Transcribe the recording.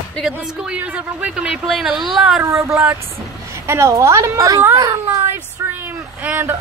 Because the school year's over, we're gonna be playing a lot of Roblox. And a lot of Minecraft. A lot of live stream and